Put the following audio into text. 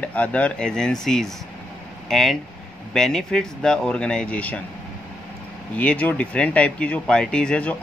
Other agencies and benefits the organization. ये जो different type की जो पार्टीज़ है जो।